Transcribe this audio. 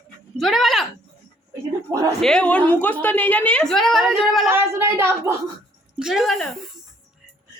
জোরে বলো। এ ওর মুখস্থ নেই জানিস। জোরে বলো, জোরে বলো। পড়াশোনায় ডাব্বা। জোরে বলো।